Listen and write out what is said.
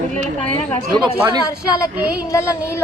వర్షాలకి ఇళ్ళ నీళ్ళు.